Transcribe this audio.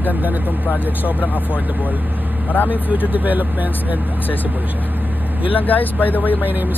Ganda nitong project, sobrang affordable. Maraming future developments and accessible siya. Yun lang guys, by the way, my name is